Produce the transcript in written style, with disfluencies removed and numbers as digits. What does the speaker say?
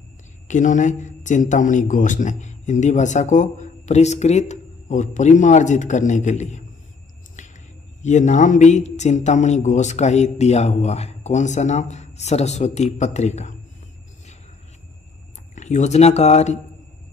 किन्होंने? चिंतामणि घोष ने। हिंदी भाषा को परिष्कृत और परिमार्जित करने के लिए। ये नाम भी चिंतामणि घोष का ही दिया हुआ है। कौन सा नाम? सरस्वती पत्रिका। योजनाकार।